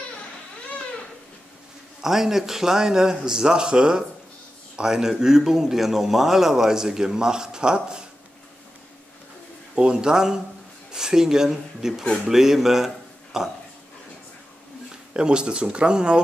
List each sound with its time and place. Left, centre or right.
2.0 s a man's voice: centre
9.8 s a man's voice: centre
15.1 s speech: centre